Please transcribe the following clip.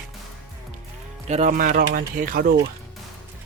เดี๋ยวเรามาลอง run test เขาดู